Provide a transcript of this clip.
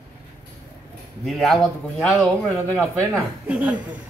Dile algo a tu cuñado, hombre, no tengas pena.